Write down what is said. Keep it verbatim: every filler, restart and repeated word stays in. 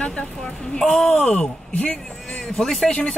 Not that far from here. Oh, is it, uh, police station is.